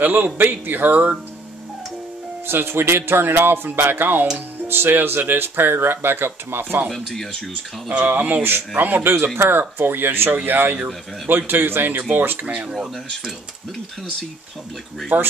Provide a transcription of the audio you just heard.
That little beep you heard, since we did turn it off and back on, says that it's paired right back up to my phone. I'm gonna do the pair up for you and show you how your Bluetooth and your voice command work. Nashville, Middle Tennessee Public Radio. First